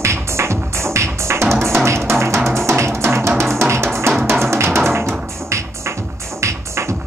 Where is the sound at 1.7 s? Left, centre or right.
Right.